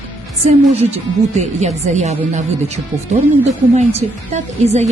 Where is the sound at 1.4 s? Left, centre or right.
Right.